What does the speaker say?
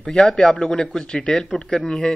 तो यहाँ पे आप लोगों ने कुछ डिटेल पुट करनी है।